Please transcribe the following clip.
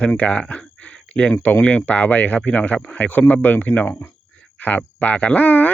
พิ่นกะเลี้ยงปงเลี้ยงปลาไว้ครับพี่น้องครับ ให้คนมาเบิ่งพี่น้องครับ ปลาก็หลา